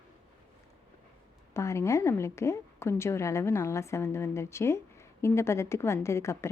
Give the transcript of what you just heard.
பாருங்கள், நம்மளுக்கு கொஞ்சம் ஒரு அளவு நல்லா செவந்து வந்துருச்சு. இந்த பதத்துக்கு வந்ததுக்கப்புறம்.